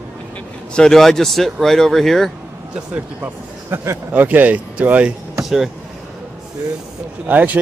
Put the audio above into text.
So do I just sit right over here? Just safety purpose. Okay, do I, sir? I actually